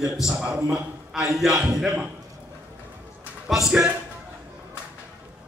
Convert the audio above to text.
Sabarma a ya hirema. Parce que.